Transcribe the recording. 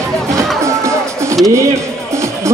И